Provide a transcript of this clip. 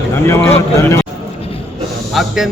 धन्यवाद, धन्यवाद. अत्यंत.